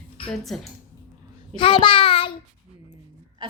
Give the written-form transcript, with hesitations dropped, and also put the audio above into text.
तर चला. Bye bye.